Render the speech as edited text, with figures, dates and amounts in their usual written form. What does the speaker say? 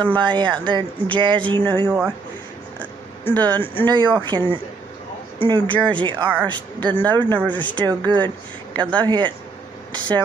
Somebody out there, Jazzy, you know who you are. The New York and New Jersey are, those numbers are still good because they've hit several.